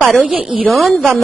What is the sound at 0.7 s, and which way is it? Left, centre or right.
Speech, centre.